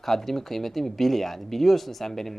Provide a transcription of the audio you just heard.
Kadrimi kıymetimi bil yani. Biliyorsun sen benim.